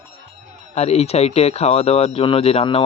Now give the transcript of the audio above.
আর এই সাইডে খাওয়া দাওয়ার জন্য যে রান্না।